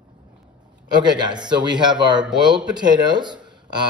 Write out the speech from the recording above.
Okay guys, so we have our boiled potatoes.